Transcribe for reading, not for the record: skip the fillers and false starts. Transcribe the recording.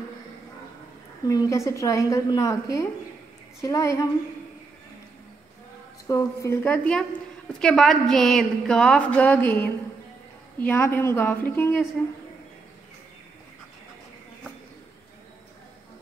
Meme कैसे triangle बना के सिलाए हम, इसको फिल कर दिया। उसके बाद गेंद, गाफ ग गेंद, यहाँ पे हम गाफ लिखेंगे इसे।